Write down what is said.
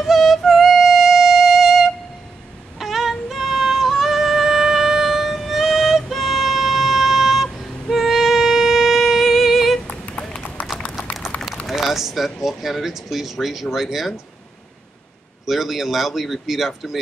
The free and the home of the brave. I ask that all candidates please raise your right hand. Clearly and loudly repeat after me.